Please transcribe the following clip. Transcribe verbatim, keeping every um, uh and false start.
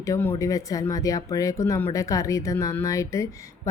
മൂടി വെച്ചാൽ മതി. അപ്പോഴേക്കും നമ്മുടെ കറി ഇത് നന്നായിട്ട്.